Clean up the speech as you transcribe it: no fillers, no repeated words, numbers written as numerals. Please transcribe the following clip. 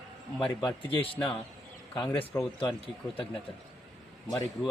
మరి భర్తీ చేసిన కాంగ్రెస్ ప్రభుత్వానికి కృతజ్ఞతలు. మరి.